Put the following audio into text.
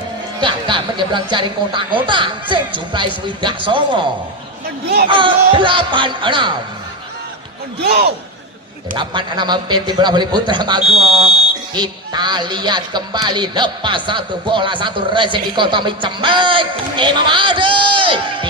Gagal menyeberang jaring kotak-kotak sing jumlahe 69. 8-6. 8-6 memimpin tim bola voli Putra Maguwo. Kita lihat kembali, lepas satu bola, satu rezeki Kotomi cemek Imam Ade.